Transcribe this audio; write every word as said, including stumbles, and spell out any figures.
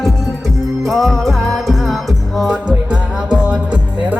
ขอลางามงอนด้วยอาวรณ์ไม่